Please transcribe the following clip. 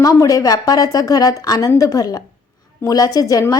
जन्मामुळे व्यापाराच्या घरात आनंद भरला. मुलाच्या जन्मा.